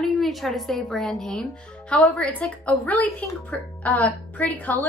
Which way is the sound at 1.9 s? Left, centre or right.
Left.